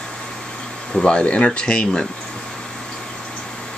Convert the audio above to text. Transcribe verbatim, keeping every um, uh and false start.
Provide entertainment.